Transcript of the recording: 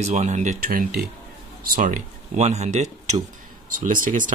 Is 120, sorry, 102. So let's take a start.